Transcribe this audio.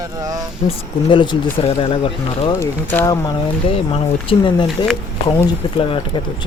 Friends, కుందేలు వచ్చి చూసారు కదా ఎలా కట్టున్నారో. ఇంకా మనం ఏంటంటే మనం వచ్చింది ఏంటంటే కౌంజు పిట్ల వేటకైతే వచ్చాం.